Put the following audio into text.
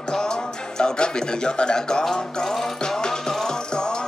Tao rap vì tự do tao đã có.